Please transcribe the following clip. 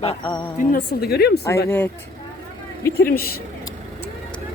Aa, Dün nasıldı görüyor musun bak? Evet. Bitirmiş.